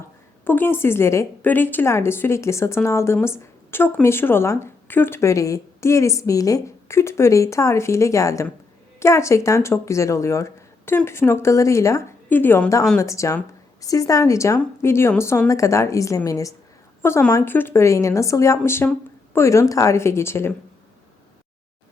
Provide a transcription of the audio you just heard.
Bugün sizlere börekçilerde sürekli satın aldığımız çok meşhur olan Kürt böreği, diğer ismiyle Küt böreği tarifiyle geldim. Gerçekten çok güzel oluyor. Tüm püf noktalarıyla videomda anlatacağım. Sizden ricam videomu sonuna kadar izlemeniz. O zaman Kürt böreğini nasıl yapmışım? Buyurun tarife geçelim.